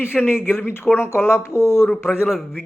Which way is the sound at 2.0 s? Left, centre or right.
Left.